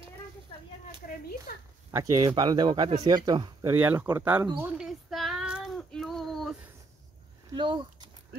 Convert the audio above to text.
Aquí hay palos de aguacate, ¿cierto? Pero ya los cortaron. ¿Dónde están los?